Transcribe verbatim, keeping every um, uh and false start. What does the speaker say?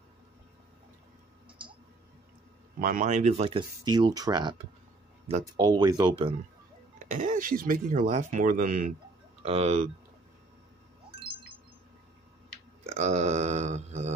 My mind is like a steel trap that's always open. And she's making her laugh more than, uh, uh,